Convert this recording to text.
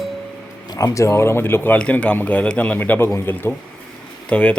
आमच्या वावरामध्ये लोक आलते ना कामं करायला, त्यांना मी डबा घेऊन गेलतो. तर.